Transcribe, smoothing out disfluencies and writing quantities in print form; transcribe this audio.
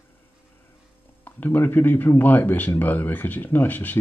Don't matter if you leave from White Basin, by the way, because it's nice to see.